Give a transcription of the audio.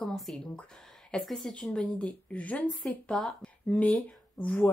Commencer. Donc, est-ce que c'est une bonne idée? Je ne sais pas, mais voilà.